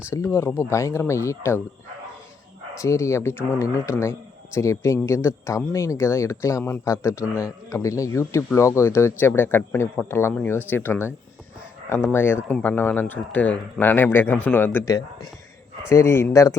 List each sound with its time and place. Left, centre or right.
0.1 s speech: left
2.8 s speech: left
13.9 s speech: left
14.8 s speech: left
15.9 s speech: left